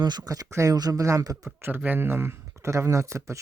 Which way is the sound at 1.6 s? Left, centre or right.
Right.